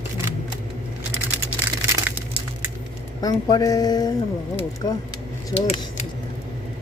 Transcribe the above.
빵빠레 먹어볼까? 저.